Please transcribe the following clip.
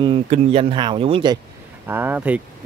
Kinh Danh Hào nha quý anh chị. Thì.